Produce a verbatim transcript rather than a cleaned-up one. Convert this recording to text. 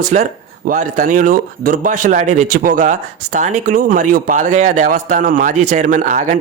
Councillor వారి తనయులు దుర్భాషలాడి రెచ్చిపోగా స్థానికులు మరియు పాదగయ దేవస్థానం మాజీ చైర్మన్ ఆగంటి.